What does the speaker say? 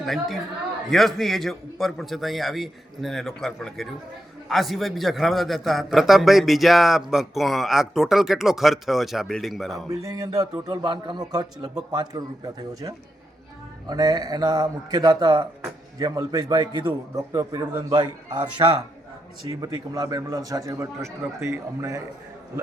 90 યર્સની એજ ઉપર પણ છતાં અહીં આવી અને એને લોકાર્પણ કર્યું. આ સિવાય બીજા ઘણા બધા દાતા હતા. પ્રતાપભાઈ, બીજા આ ટોટલ કેટલો ખર્ચ થયો છે આ બિલ્ડિંગ બનાવવામાં? બિલ્ડિંગની અંદર ટોટલ બાંધકામનો ખર્ચ લગભગ 5 કરોડ રૂપિયા થયો છે અને એના મુખ્ય દાતા, જેમ અલ્પેશભાઈ કીધું, doctor પ્રેમદનભાઈ R Shah, Shrimati Kamlaben મલ્લાલ Shah charitable trust તરફથી અમને.